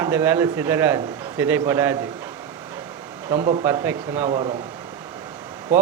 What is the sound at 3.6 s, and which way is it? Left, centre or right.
Speech, centre.